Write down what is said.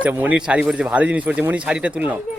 আচ্ছা, মনির শাড়ি পরেছে, ভালো জিনিস পরেছে। মনির শাড়িটা তুলে নাও।